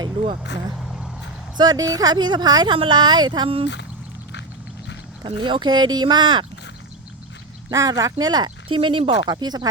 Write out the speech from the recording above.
ลวกนะ สวัสดีค่ะพี่สะพ้ายทำอะไรทำนี้โอเคดีมาก น่ารักเนี่ยแหละ ที่แม่นิ่มบอกอ่ะพี่สะพ้าย